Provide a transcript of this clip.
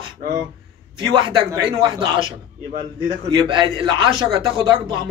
آه. في واحدة 40 وواحدة 10. يبقى دي تاخد. يبقى ال 10 تاخد 4.